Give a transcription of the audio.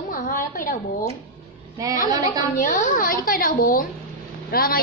Rồi thôi, có gì đâu buồn. Nói Nè, con này con. Mình nhớ thôi chứ có gì đâu buồn. Rồi ngồi.